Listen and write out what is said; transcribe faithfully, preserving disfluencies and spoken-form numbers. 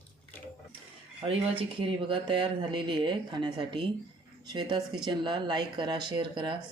अळीवाची खीर बघा तयार झालेली आहे खाण्यासाठी. श्वेताज किचनला लाईक करा, शेअर करा.